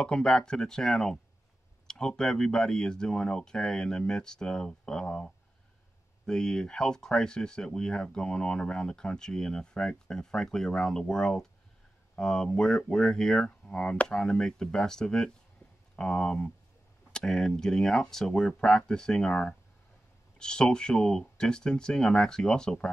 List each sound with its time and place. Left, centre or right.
0.0 s speech: centre